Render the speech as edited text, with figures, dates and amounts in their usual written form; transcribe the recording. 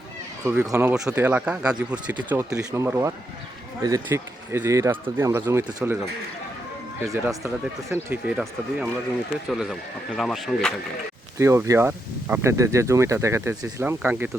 খুবই ঘনবসতি এলাকা, গাজীপুর সিটি 34 নম্বর ওয়ার্ড। এই যে ঠিক এই যে এই রাস্তা দিয়ে আমরা জমিতে চলে যাব। এই যে রাস্তাটা দেখতেছেন, ঠিক এই রাস্তা দিয়ে আমরা জমিতে চলে যাব। আপনারা আমার সঙ্গেই থাকবেন। প্রিয় ভিউয়ার, আপনাদের যে জমিটা দেখাতে চেয়েছিলাম, কাঙ্ক্ষিত।